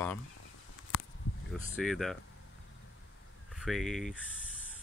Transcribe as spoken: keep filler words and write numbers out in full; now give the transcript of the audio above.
Farm. You see the face.